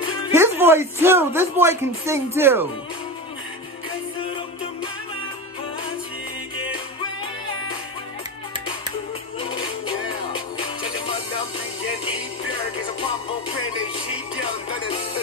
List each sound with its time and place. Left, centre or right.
0.3 s speech: centre
9.5 s music: centre
13.0 s music: centre